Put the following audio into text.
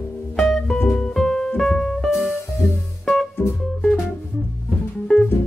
(no speech)